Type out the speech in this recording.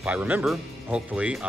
If I remember, hopefully,